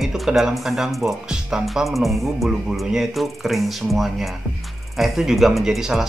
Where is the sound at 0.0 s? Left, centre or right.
Centre.